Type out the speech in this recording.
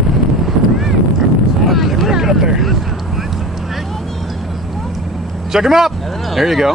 Get up there. Check him up. There you go.